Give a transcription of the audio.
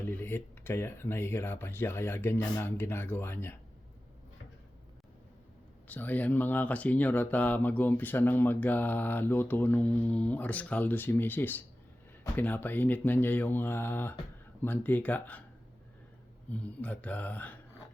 Maliliit, kaya nahihirapan siya, kaya ganyan na ang ginagawa niya. So ayan mga kasenyor, at mag-uumpisa ng magluto nung arroz caldo si Mrs. Pinapainit na niya yung mantika. At